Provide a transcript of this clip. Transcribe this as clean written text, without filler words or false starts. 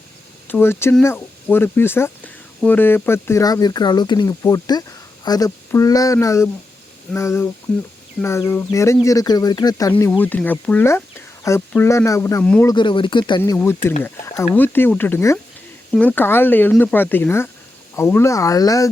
ஒரு சின்ன ஒரு பீஸாக ஒரு 10 கிராம் இருக்கிற அளவுக்கு நீங்கள் போட்டு அதை ஃபுல்லாக நான் அது நிறைஞ்சிருக்கிற வரைக்கும் தண்ணி ஊற்றிடுங்க. அது ஃபுல்லாக நான் மூழ்கிற வரைக்கும் தண்ணி ஊற்றிருங்க. அதை ஊற்றி விட்டுட்டுங்க நீங்கள் வந்து காலைல எழுந்து பார்த்தீங்கன்னா அவ்வளோ அழகாக.